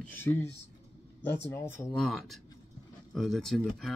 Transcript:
That's an awful lot that's in the